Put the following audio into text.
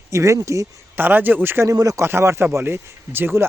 even কি তারা যে উস্কানিমূলক কথাবার্তা বলে, যেগুলো